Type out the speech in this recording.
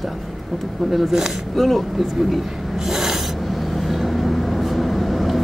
Moo tax ma ne la dulu gis.